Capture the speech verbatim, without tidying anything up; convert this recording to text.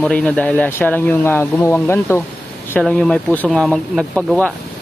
Moreno dahil uh, siya lang yung uh, gumawang ganto, siya lang yung may pusong uh, mag- nagpagawa.